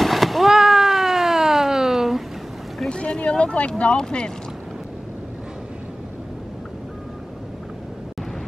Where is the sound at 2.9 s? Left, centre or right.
Left.